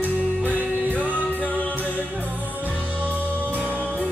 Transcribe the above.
When you're coming home.